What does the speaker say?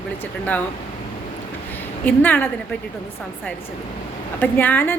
വിളിച്ചിട്ടുണ്ടാവും. ഇന്നാണ് അതിനെ പറ്റിയിട്ടൊന്ന് സംസാരിച്ചത്. അപ്പം ഞാൻ